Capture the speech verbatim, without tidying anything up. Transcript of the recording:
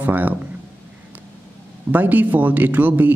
File. By default, it will be